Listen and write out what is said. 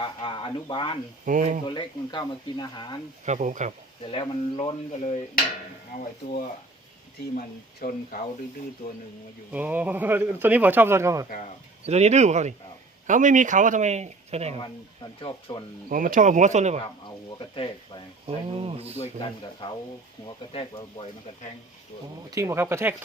อนุบาล อืม ให้ตัวเล็กมันเข้ามากินอาหาร ครับผมครับ เสร็จแล้วมันล้นก็เลยเอาไอ้ตัวที่มันชนเขาดื้อๆตัวหนึ่งมาอยู่ อ๋อตัวนี้บอกชอบซนเขาเหรอ ครับ ตัวนี้ดื้อป่ะครับนี่ ครับ เอาไม่มีเขาอะทำไมใช่ได้ครับ มันชอบชน อ๋อมันชอบเอาหัวซนเลยป่ะ ครับเอาหัวกระแทกไป โอ้ แต่อยู่ด้วยกันกับเขาหัวกระแทกบ่อยๆมันกระแทกตัว โอ้จริงป่ะครับกระแทก